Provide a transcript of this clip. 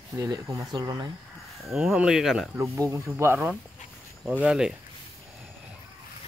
Dili ko masol ron ay. Unga mo lagi kana. Lubog ang suba ron. O gali.